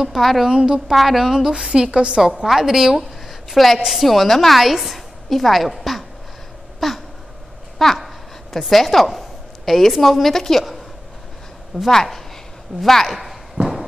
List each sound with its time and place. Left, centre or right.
0.2 s a woman's voice: centre
0.5 s a woman's voice: right
0.7 s a woman's voice: centre
1.5 s a woman's voice: centre
2.4 s a woman's voice: centre
3.3 s a sound: centre
4.0 s a woman's voice: centre
7.8 s a sound: centre
8.5 s a woman's voice: centre
11.9 s a woman's voice: centre
13.6 s a sound: centre